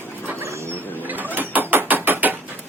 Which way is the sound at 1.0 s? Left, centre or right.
Right.